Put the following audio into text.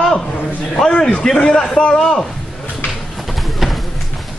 Off. Iron is giving you that far off.